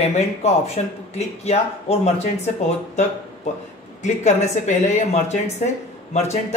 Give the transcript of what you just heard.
Payment का option click किया और मर्चेंट से पहुंच तक क्लिक करने से पहले ये मर्चेंट तक।